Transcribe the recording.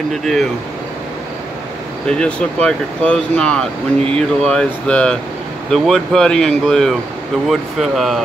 To do. They just look like a closed knot when you utilize the wood putty and glue, the wood.